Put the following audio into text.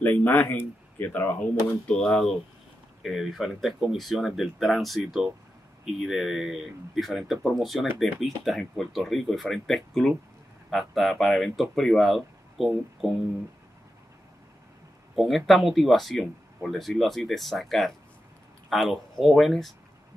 La imagen que trabajó en un momento dado diferentes comisiones del tránsito y de diferentes promociones de pistas en Puerto Rico, diferentes clubes, hasta para eventos privados, con esta motivación, por decirlo así, de sacar a los jóvenes.